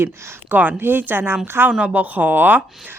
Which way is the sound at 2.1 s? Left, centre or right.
Right.